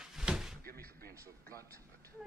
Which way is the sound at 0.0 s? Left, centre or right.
Centre.